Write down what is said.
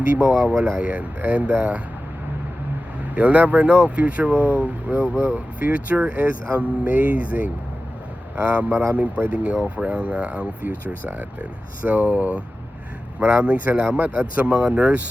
Hindi mawawala yan. And you'll never know, future is amazing. Maraming pwedeng i-offer ang future sa atin. So, maraming salamat at sa mga nurse.